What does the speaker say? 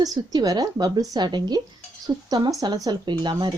சுற்றி வர பபிள்ஸ் அடங்கி சுத்தமாக சலசலப்பு இல்லாமல் இருக்கும்.